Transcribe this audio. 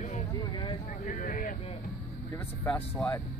Give us a fast slide.